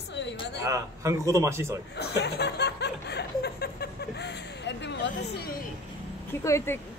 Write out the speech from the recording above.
言わない。 아, 한국어도 맛있어요. でも私聞こえて。